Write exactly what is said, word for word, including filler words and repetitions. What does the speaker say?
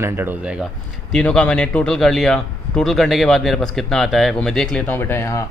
Hundred हो जाएगा। तीनों का मैंने टोटल कर लिया। टोटल करने के बाद मेरे पास कितना आता है वो मैं देख लेता हूँ बेटा। यहाँ।